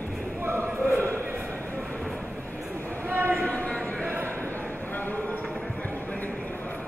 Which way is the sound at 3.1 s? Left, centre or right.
Right.